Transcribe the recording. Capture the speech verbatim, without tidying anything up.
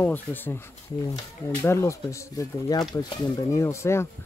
Pues en, en verlos, pues desde ya, pues bienvenido sea.